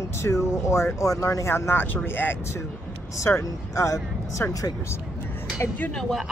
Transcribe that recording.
To or learning how not to react to certain triggers. And you know what?